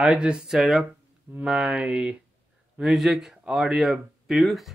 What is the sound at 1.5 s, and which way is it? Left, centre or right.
Speech, centre.